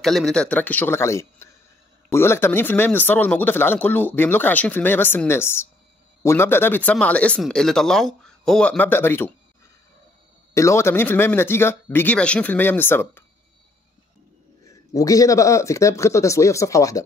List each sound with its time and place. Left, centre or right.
0.0 s speech: centre
10.5 s speech: centre
15.0 s speech: centre